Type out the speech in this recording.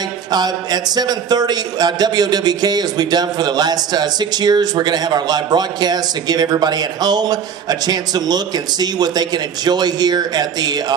At 7:30, WOWK, as we've done for the last 6 years, we're going to have our live broadcast to give everybody at home a chance to look and see what they can enjoy here at the